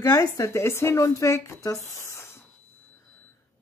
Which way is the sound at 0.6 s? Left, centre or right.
Left.